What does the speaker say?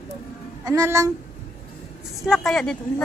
Ano lang? Sila kaya dito.